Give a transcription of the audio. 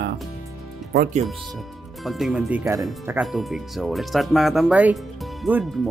Pork cubes, konting mantika rin, saka tubig. So let's start mga katambay. Good